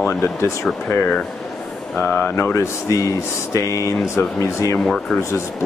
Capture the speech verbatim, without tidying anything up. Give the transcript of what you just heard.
Into disrepair. Uh, notice the stains of museum workers'